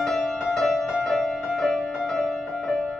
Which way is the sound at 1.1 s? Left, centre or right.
Centre.